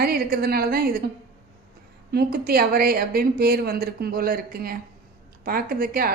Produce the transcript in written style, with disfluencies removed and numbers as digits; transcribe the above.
மாதிரி இருக்கிறதுனால தான் இது மூக்குத்தி அவரை அப்படின்னு பேர் வந்திருக்கும் போல் இருக்குங்க. பார்க்குறதுக்கே.